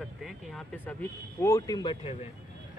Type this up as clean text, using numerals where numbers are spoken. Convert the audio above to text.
सकते हैं कि यहाँ पे सभी कोर टीम बैठे हुए हैं।